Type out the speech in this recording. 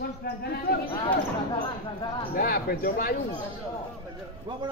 Nah, bejo mlayu.